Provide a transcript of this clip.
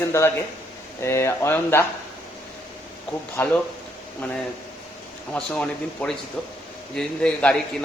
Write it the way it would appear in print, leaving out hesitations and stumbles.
দাদাকে, অয়নদা খুব ভালো, মানে আমার সঙ্গে অনেকদিন পরিচিত, যেদিন থেকে গাড়ি কেনা।